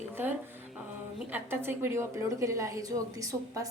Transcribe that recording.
तर मी आत्ताच एक व्हिडिओ अपलोड केलेला आहे जो अगदी सोपा.